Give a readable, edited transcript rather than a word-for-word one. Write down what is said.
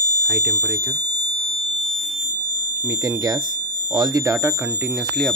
High temperature, methane gas, all the data continuously.